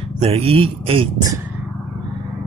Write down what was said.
Their E8.